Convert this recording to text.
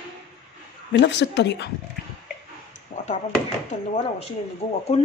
بنفس الطريقة، واقطع برضو الحتة اللي ورا واشيل اللي جوه كله.